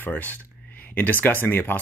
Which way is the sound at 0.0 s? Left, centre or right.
Left.